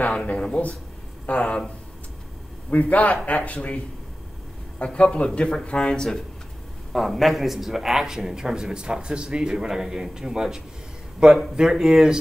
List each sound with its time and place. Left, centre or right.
0.2 s speech: left
2.7 s speech: left; by 6.2 s centre
6.9 s a man's voice: centre